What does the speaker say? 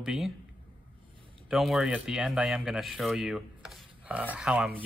Don't worry, at the end I am going to show you how I'm